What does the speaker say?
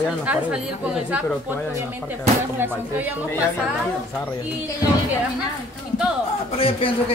A salir con el sapo, porque obviamente por la situación que habíamos pasado y lo que, ajá, y todo. Ah, pero yo pienso que